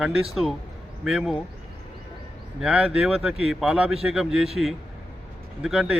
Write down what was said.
ఖండిస్తూ మేము న్యాయ దేవతకి పాలాభిషేకం చేసి, ఎందుకంటే.